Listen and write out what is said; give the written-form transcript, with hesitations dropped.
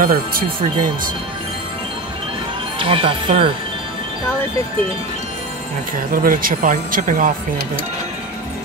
Another 2 free games. I want that third. $1.50. Okay, a little bit of chipping off me a bit.